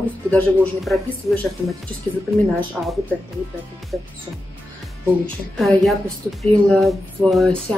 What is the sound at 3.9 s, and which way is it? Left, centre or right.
Speech, centre.